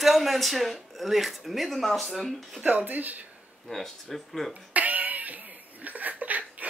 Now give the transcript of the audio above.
Hotel, mensen, ligt midden naast een... Vertel het eens. Ja, stripclub.